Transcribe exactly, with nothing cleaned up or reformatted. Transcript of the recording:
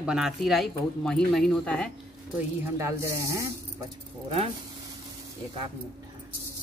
बनारसी राई बहुत महीन महीन होता है, तो ये हम डाल दे रहे हैं पचफोरन एक आध मुट्ठा।